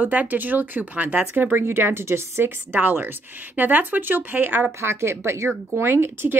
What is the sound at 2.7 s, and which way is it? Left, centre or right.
Speech, right.